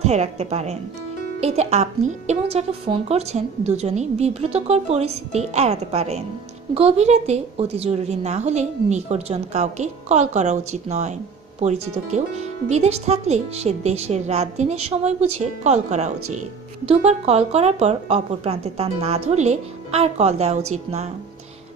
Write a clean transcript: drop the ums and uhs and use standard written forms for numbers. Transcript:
রাখতে পারেন। এতে আপনি এবং যাকে ফোন করছেন দুজনেই বিব্রতকর পরিস্থিতি এড়াতে পারেন। গভীর রাতে অতি জরুরি না হলে নিকটজন কাউকে কল করা উচিত নয়। পরিচিত কেউ বিদেশ থাকলে সে দেশের রাত দিনের সময় বুঝে কল করা উচিত। দুবার কল করার পর অপর প্রান্তে তা না ধরলে আর কল দেওয়া উচিত না।